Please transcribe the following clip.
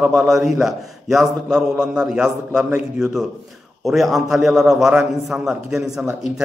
Arabalarıyla yazlıkları olanlar yazlıklarına gidiyordu. Oraya Antalyalara varan insanlar, giden insanlar.